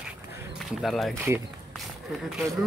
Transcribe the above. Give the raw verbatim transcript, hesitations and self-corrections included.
Bentar lagi.